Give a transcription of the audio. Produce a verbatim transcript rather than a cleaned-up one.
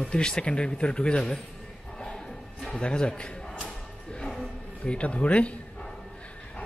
তিরিশ সেকেন্ডের ভিতরে ঢুকে যাবে। তো দেখা যাক। তো এটা ধরে।